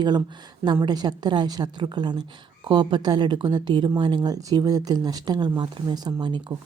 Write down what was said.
നമ്മുടെ ശക്തരായ ശത്രുക്കളാണ്. കോപത്താൽ എടുക്കുന്ന തീരുമാനങ്ങൾ ജീവിതത്തിൽ നഷ്ടങ്ങൾ മാത്രമേ സമ്മാനിക്കൂ.